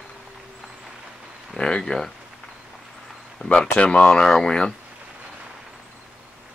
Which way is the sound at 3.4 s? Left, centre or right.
Centre.